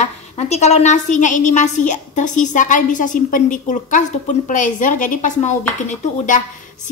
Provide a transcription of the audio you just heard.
Nanti kalau nasinya ini masih tersisa, kalian bisa simpen di kulkas ataupun freezer. Jadi pas mau bikin itu udah